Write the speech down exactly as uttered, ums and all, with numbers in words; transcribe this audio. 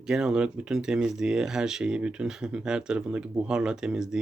Genel olarak bütün temizliği, her şeyi, bütün her tarafındaki buharla temizliği.